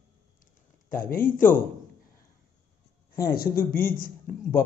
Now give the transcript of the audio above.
তবেই তো। হ্যাঁ, শুধু বীজ।